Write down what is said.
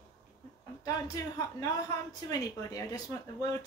I don't do no harm to anybody. I just want the world